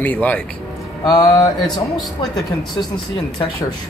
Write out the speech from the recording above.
Meat like? It's almost like the consistency and the texture of